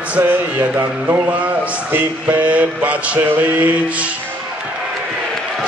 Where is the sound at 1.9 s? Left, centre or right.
Centre.